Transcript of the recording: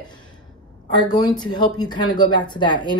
Are going to help you kind of go back to that inner